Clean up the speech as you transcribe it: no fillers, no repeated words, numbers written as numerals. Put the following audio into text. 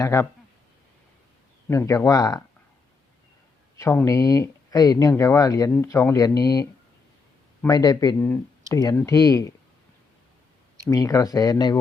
นะครับ เนื่องจากว่า ช่องนี้เอ้ยเนื่องจากว่าเหรียญสองเหรียญนี้ ไม่ได้เป็นเหรียญที่ มีกระแสในว